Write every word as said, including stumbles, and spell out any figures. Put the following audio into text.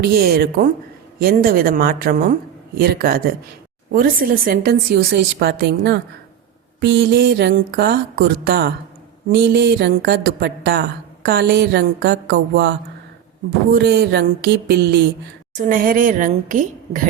அப்படியே இருக்கும், எந்த வித மாற்றமும் இருக்காது. ஒரு சில சென்டென்ஸ் யூசேஜ் பார்த்தீங்கன்னா, पीले रंग का कुर्ता, नीले रंग का दुपट्टा, काले रंग का कौवा, भूरे रंग की बिल्ली, सुनहरे रंग की घड़ी.